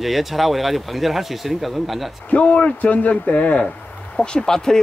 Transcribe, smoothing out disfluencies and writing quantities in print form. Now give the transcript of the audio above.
이제 예찰하고 해가지고 방제를 할 수 있으니까 그건 간단. 겨울 전쟁 때 혹시 배터리.